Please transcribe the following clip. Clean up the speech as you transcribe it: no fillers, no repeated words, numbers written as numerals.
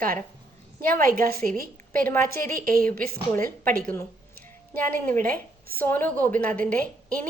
നമസ്കാരം. ഞാൻ Vaiga CV, Perumachery AUP സ്കൂളിൽ പഠിക്കുന്നു. ഞാനിന്നിവിടെ സോനു ഗോപിനാഥിന്റെ ഇനി